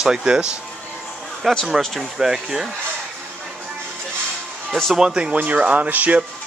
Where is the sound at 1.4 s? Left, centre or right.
Centre.